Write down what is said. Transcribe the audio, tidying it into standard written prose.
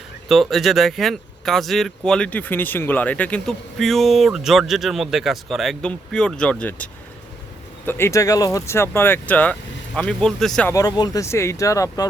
তো এই যে দেখেন কাজের কোয়ালিটি ফিনিশিংগুলো, আর এটা কিন্তু পিওর জর্জেটের মধ্যে কাজ করা, একদম পিওর জর্জেট। তো এটা গেল হচ্ছে আপনার একটা, আমি বলতেছি আবারও বলতেছি, এইটার আপনার।